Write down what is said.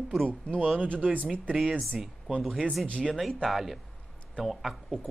No ano de 2013, quando residia na Itália. Então, o